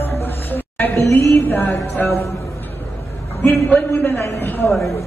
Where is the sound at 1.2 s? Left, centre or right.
Left.